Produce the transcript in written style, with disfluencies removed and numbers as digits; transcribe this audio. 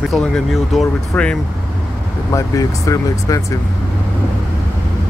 Installing a new door with frame, it might be extremely expensive.